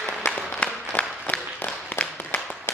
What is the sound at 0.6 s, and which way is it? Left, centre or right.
Applause, left.